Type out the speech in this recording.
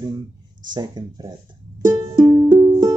Second fret.